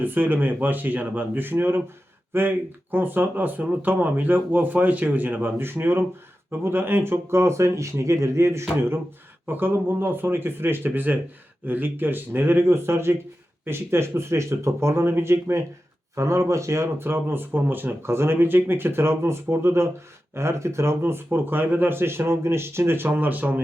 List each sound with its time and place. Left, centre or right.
0.0 s speech: right
9.5 s speech: right